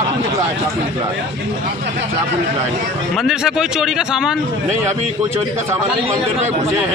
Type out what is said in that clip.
चाकू निकला है, चाकू निकला है, चाकू निकला है। मंदिर से कोई चोरी का सामान नहीं, अभी कोई चोरी का सामान नहीं, मंदिर में घुसे हैं।